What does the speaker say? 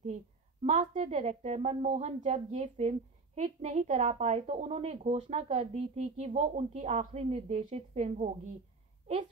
थी। Master director Manmohan जब ये फिल्म हिट नहीं करा पाए तो उन्होंने घोषणा कर दी थी कि वो उनकी आखिरी निर्देशित फिल्म होगी। इस।